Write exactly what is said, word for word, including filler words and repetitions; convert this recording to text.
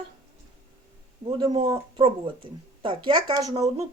Будемо пробувати. Так, я кажу на одну.